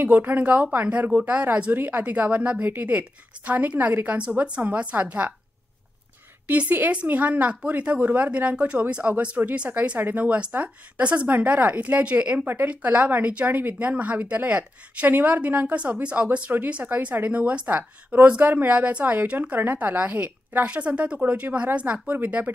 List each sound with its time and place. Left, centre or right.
0.0 s speech: right
6.5 s speech: right